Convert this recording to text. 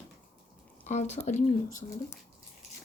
Altı alüminyum sanırım.